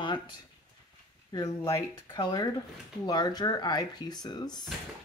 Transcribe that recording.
Want your light colored larger eye pieces.